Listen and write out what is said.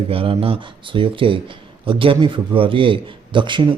વ્યારાના સહયોગથી 11મી ફેબ્રુઆરીએ દક્ષિણ.